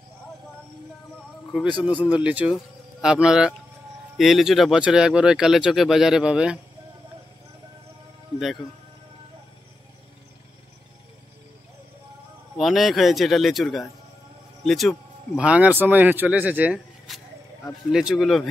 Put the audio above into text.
খুবই সুন্দর সুন্দর লিচু। আপনারা এই লিচুটা বছরে একবার ওই কালিয়াচকে বাজারে পাবে। দেখো অনেক হয়েছে এটা লিচুর গাছ। লিচু ভাঙার সময় চলে এসেছে, লিচুগুলো।